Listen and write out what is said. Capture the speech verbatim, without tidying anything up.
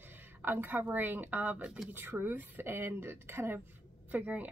Uncovering of the truth and kind of figuring